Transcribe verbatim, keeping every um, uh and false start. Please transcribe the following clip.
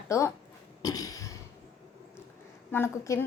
మనకు కింద.